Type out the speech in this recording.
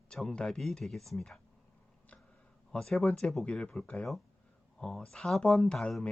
정답이 되겠습니다. 세 번째 보기를 볼까요? 4번 다음에.